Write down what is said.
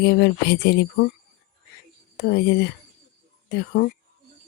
এবার ভেজে নিব। তো এই যে দেখো।